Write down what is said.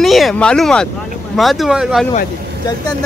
नहीं है, मालूमात मालूमात। चलते अंदर।